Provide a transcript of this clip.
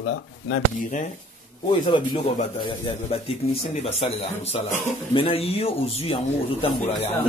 Na burin oyo eza babiloko ya batechnicien nde basalela mosala. Maintenant yo ozwi yango, ozotambola yango.